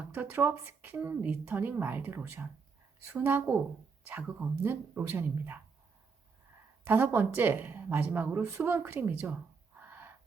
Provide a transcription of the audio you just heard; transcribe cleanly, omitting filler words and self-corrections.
닥터 트럽 스킨 리터닝 마일드 로션. 순하고 자극 없는 로션입니다. 다섯 번째, 마지막으로 수분 크림이죠.